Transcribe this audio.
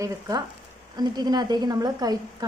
വെക്കുക. എന്നിട്ട് ഇതിനകത്തേക്ക് നമ്മൾ.